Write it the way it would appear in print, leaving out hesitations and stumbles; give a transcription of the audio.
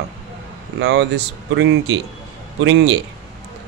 Now this Purkinje.